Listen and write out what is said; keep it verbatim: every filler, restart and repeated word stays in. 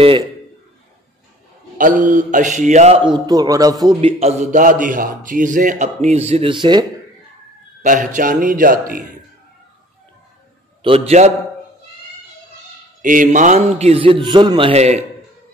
अल अशियाउ तुअरफु बिअज़दादिहा, चीज़ें अपनी ज़िद से पहचानी जाती हैं। तो जब ईमान की ज़िद जुल्म है।